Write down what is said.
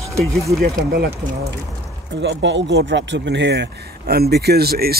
ঘুরিয়া ঠান্ডা লাগতো না। I've got a bottle gourd wrapped up in here, and because it's